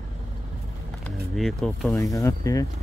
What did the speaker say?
A vehicle pulling up here.